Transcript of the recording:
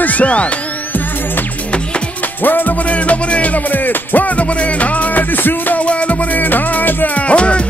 Listen. Well, lemonade, lemonade, lemonade. Well, lemonade, hide the shooter. Well, lemonade, hide that.